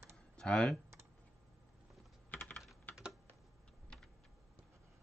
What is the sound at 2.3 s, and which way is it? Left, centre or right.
Typing, left.